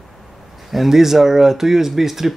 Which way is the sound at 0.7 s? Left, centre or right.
Centre.